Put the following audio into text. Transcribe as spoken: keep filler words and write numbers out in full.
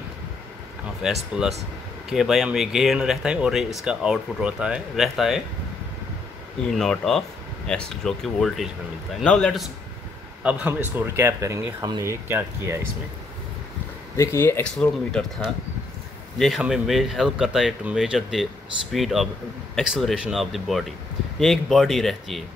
of S plus K by M, ये gain रहता है और ये इसका आउटपुट होता है रहता है ई not of S, जो कि वोल्टेज में मिलता है। Now let's, अब हम इसको रिकैप करेंगे, हमने ये क्या किया इसमें। देखिए, ये एक्सेलरोमीटर था, ये हमें हेल्प करता है to measure the speed of acceleration of the body। ये एक बॉडी रहती है।